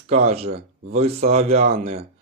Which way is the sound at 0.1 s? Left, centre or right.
Right.